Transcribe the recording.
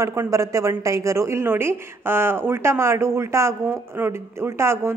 ಮಾಡ್ಕೊಂಡು ಬರುತ್ತೆ ಒಂದು ಟೈಗರು. ಇಲ್ಲಿ ನೋಡಿ, ಉಲ್ಟಾ ಮಾಡು, ಉಲ್ಟಾ ಆಗು, ನೋಡಿ ಉಲ್ಟಾ ಆಗು.